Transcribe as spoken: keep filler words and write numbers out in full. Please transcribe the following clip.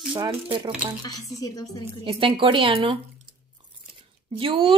Sal, perro pan. Ah, sí, cierto, está en coreano. Está en coreano. You.